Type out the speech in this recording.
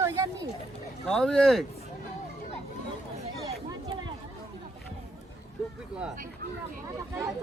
Yaˇ miˇ.